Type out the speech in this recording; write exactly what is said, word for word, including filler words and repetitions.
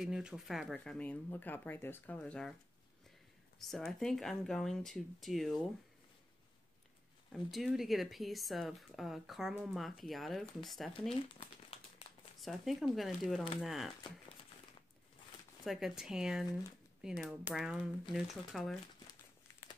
Neutral fabric. I mean, look how bright those colors are. So I think I'm going to do, I'm due to get a piece of uh, caramel macchiato from Stephanie. So I think I'm gonna do it on that. It's like a tan, you know, brown neutral color.